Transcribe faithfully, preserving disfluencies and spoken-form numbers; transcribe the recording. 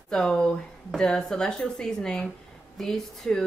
So the Celestial Seasoning, these two.